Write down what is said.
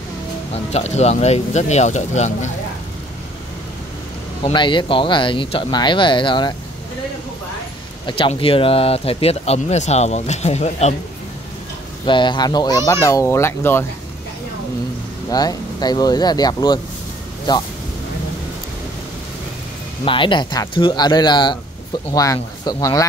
Còn chọi thường đây cũng rất nhiều chọi thường nhé. Hôm nay sẽ có cả những chọi mái về sao đấy. Ở trong kia là thời tiết ấm, sờ vào cái vẫn ấm. Về Hà Nội bắt đầu lạnh rồi. Đấy, tay bơi rất là đẹp luôn. Chọi mái để thả thưa. À đây là Phượng Hoàng, Phượng Hoàng Lam.